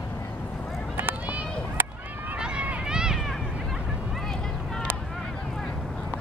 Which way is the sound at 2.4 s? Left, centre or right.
Centre.